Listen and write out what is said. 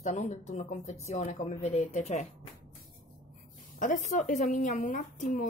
Non dentro una confezione, come vedete, cioè. Adesso esaminiamo un attimo.